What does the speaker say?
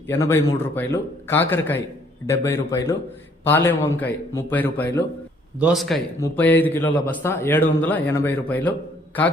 83 రూపాయలు, కాకరకాయ 70 రూపాయలు, పాలెం వంకాయ 30 రూపాయలు, దోసకాయ 35 కిలోల బస్తా 780 రూపాయలు.